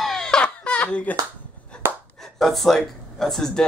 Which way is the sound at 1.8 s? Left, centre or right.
Right.